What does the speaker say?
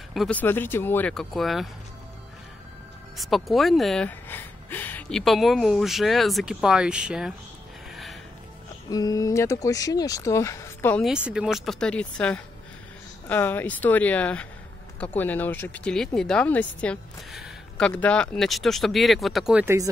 Вы посмотрите, море какое спокойное и, по-моему, уже закипающее. У меня такое ощущение, что вполне себе может повториться история какой, наверное, уже пятилетней давности, когда, значит, то, что берег вот такой, это из-за